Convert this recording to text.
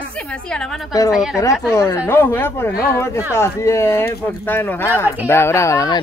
Sí, me hacía la mano cuando salía de la casa. Pero por enojo, por enojo, es que estaba así, porque estaba enojada. No, porque yo Andaba brava la Meli.